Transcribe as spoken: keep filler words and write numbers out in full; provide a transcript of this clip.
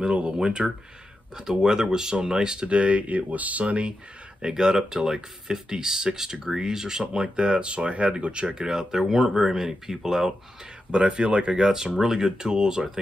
Middle of the winter, but the weather was so nice today. It was sunny. It got up to like fifty-six degrees or something like that, so I had to go check it out. There weren't very many people out, but I feel like I got some really good tools. I think.